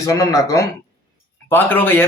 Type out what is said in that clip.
சொன்னோம்னாக்கும் பாக்குறவங்க.